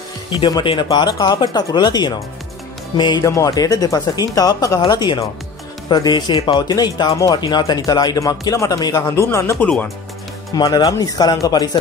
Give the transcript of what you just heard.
ඉඩමට එන පාර කාපට් අතුරලා තියෙනවා. මේ ඉඩම වටේට දෙපසකින් තාප්ප ගහලා තියෙනවා. ප්‍රදේශයේ පවතින ඉතාම වටිනා තැනිතලා ඉඩමක් කියලා මට මේක හඳුන්වන්න පුළුවන්. මනරම් නිഷ്කලංක පරිසර.